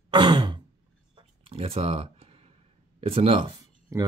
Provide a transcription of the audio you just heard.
It's enough.